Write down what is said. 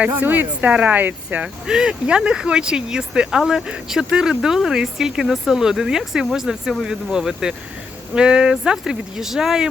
Працюють, стараються. Я не хочу їсти, але 4 долари і стільки насолоди. Ну, як собі можна в цьому відмовити? Завтра від'їжджаємо.